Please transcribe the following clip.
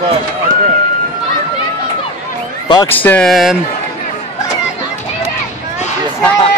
Buxton.